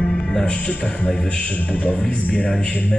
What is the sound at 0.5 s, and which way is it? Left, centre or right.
Speech, left.